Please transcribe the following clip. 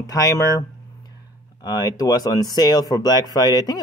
Timer. It was on sale for Black Friday. I think it